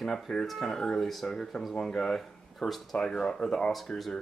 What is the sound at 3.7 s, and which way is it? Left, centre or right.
Speech, centre.